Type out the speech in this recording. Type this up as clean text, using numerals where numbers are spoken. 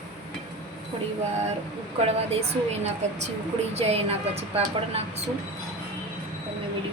થોડી વાર ઉકળવા દેશું, એના પછી ઉકળી જાય એના પછી પાપડ નાખશું. તમે વિડીયો.